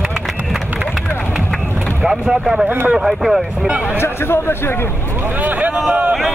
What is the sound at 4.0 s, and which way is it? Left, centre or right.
Speech, left.